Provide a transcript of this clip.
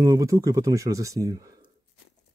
Новую бутылку и потом еще раз заснимем.